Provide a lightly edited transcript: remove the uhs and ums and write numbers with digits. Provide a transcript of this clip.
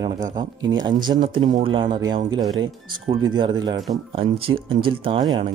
കണക്കാക്കാം. ഇനി അഞ്ചെണ്ണത്തിന് മുകളിലാണ് അറിയാമെങ്കിൽ അവരെ സ്കൂൾ വിദ്യാർത്ഥികളായിട്ടും അഞ്ചിൽ താഴെയാണെങ്കിൽ.